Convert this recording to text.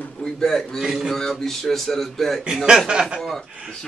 We back, man. You know, Al B. Sure set us back, you know, so far.